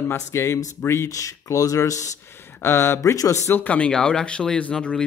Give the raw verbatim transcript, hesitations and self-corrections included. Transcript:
Mass Games, Breach, Closers. Uh, Breach was still coming out, actually. It's not really.